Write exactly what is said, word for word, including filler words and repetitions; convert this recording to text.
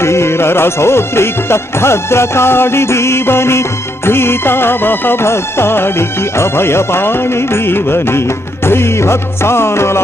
Veera రసోద్రిక్త Bhadrakali వీవని, భీతావహ భక్తాళికి అభయపాణి వీవని, భీభత్సానల.